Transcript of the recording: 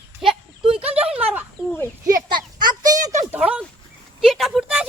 હે, તું એકન જોઈને મારવા ઉવે. હે, આ તો એક ધડો ટેટા ફૂટતા.